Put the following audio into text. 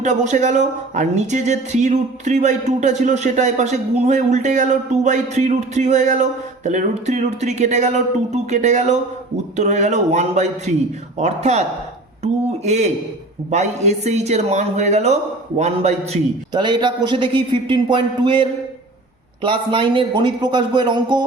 বসে গেল, আর নিচে যে 3 √3 বাই 2টা ছিল, সেটা এপাশে গুণ হয়ে উল্টে গেল, 2 by 3 √3 হয়ে গেল। তাহলে √3 √3 কেটে গেল, টু টু কেটে গেল, উত্তর হয়ে গেল 1 বাই 3। অর্থাৎ 2a by SH এর মান হয়ে গেল 1 বাই 3। তাহলে এটা কষে দেখি 15.2 এর ক্লাস 9-এর গণিত প্রকাশ বইয়ের অঙ্ক।